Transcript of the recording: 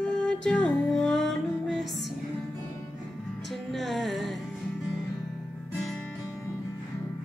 I don't wanna miss you tonight.